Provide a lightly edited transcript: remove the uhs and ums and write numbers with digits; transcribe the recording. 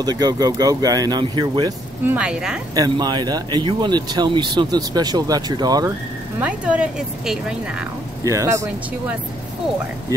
The Go Go Go Guy, and I'm here with Mayra. And Mayra, and you want to tell me something special about your daughter? My daughter is 8 right now. Yes. But when she was 4,